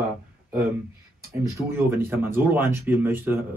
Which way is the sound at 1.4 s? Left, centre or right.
Centre.